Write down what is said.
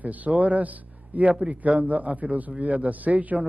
Professoras e aplicando a filosofia da Seicho.